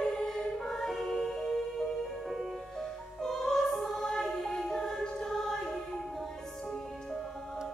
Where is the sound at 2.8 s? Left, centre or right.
Centre.